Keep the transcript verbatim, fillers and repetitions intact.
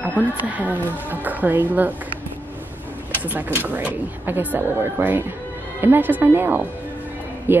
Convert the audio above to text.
I wanted to have a clay look. This is like a gray. I guess that will work, right? It matches my nail. Yeah.